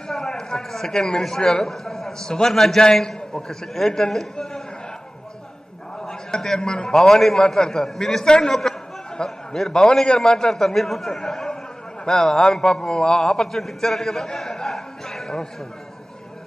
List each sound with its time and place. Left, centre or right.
0.1 s a man's voice: centre
6.0 s a man's voice: centre